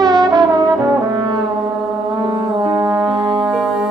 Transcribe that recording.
(no speech)